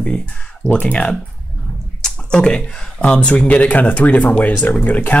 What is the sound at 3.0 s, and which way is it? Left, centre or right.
Speech, centre.